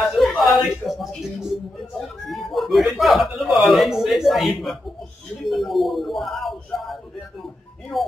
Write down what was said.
Batendo bola, hein? Rubens batendo bola. 6 aí, pô.